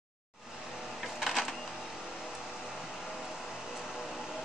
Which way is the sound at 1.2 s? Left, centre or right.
Centre.